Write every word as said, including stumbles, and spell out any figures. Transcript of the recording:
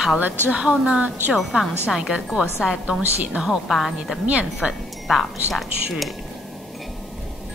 好了之后呢，就放上一个过筛东西，然后把你的面粉倒下去。